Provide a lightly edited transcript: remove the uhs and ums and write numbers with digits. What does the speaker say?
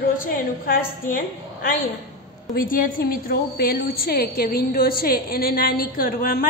છે એનું ખાસ ધ્યાન અહીંયા. વિદ્યાર્થી મિત્રો, પેલું છે કે વિન્ડો છે એને નાની કરવા.